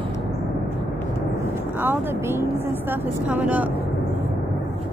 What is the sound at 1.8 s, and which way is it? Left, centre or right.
Speech, centre.